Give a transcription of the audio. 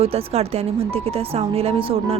कोयताच काढते आणि म्हणते की त्या सावनीला मी सोडणार.